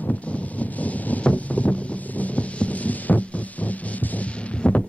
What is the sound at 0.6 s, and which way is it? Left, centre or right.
Wind noise, left.